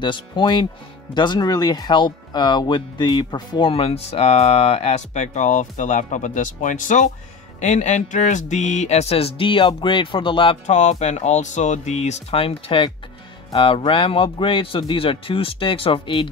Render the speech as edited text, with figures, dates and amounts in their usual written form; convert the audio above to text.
This point doesn't really help with the performance aspect of the laptop at this point. So in enters the SSD upgrade for the laptop and also these Timetec RAM upgrades. So these are two sticks of 8